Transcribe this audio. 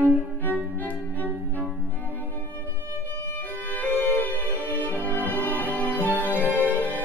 (no speech)